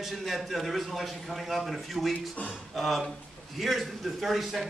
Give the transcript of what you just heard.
Mentioned that there is an election coming up in a few weeks. Here's the 30-second.